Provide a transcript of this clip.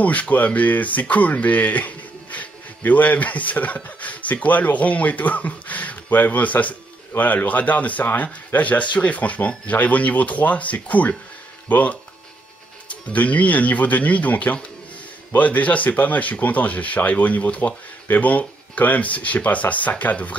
Rouge, quoi, mais c'est cool, mais ouais, mais ça, c'est quoi le rond et tout? Ouais, bon, ça, voilà, le radar ne sert à rien. Là, j'ai assuré, franchement. J'arrive au niveau 3, c'est cool. Bon, de nuit, un niveau de nuit, donc, hein. Bon, déjà, c'est pas mal, je suis content, je suis arrivé au niveau 3. Mais bon, quand même, je sais pas, ça saccade.